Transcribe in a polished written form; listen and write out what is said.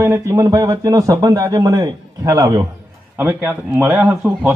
અને ચીમનભાઈ વચ્ચેનો સંબંધ આજે મને ખ્યાલ આવ્યો. અમે ક્યાં મળ્યા હશું.